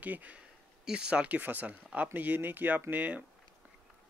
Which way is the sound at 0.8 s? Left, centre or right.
Centre.